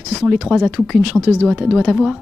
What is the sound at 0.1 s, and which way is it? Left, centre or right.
A man's voice, centre.